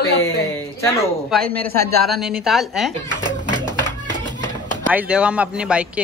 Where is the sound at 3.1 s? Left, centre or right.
Centre.